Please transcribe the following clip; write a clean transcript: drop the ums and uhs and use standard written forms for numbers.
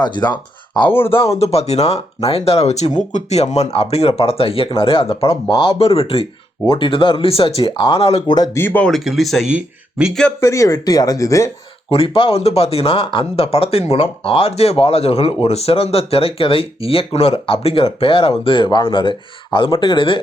பாலாஜி தான். அவர் தான் வந்து பார்த்தீங்கன்னா நயன்தாரா வச்சு மூக்குத்தி அம்மன் அப்படிங்கிற படத்தை இயக்குனார். அந்த படம் மாபெரும் வெற்றி, ஓட்டிட்டு தான் ரிலீஸ் ஆச்சு. ஆனாலும் கூட தீபாவளிக்கு ரிலீஸ் ஆகி மிகப்பெரிய வெற்றி அடைஞ்சது. குறிப்பாக வந்து பார்த்தீங்கன்னா அந்த படத்தின் மூலம் ஆர்ஜே பாலாஜி அவர்கள் ஒரு சிறந்த திரைக்கதை இயக்குனர் அப்படிங்கிற பேரை வந்து வாங்கினார். அது மட்டும் கிடையாது.